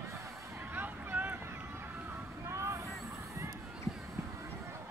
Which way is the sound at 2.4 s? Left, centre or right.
Right.